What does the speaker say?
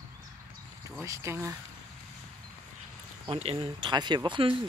Durchgänge. Und in 3, 4 Wochen